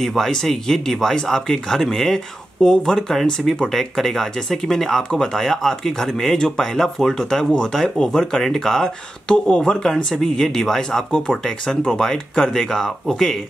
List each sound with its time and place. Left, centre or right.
0.0 s speech: centre